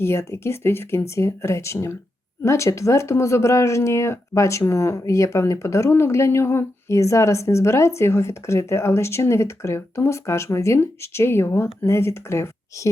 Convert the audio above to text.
Yet, який стоїть в кінці речення. На четвертому зображенні бачимо, є певний подарунок для нього, і зараз він збирається його відкрити, але ще не відкрив. Тому скажемо, він ще його не відкрив. He